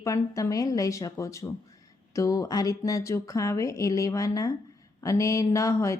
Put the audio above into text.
પણ તમે લઈ શકો છો. તો આ રીતના ચોખા આવે એ લેવાના અને ન હોય.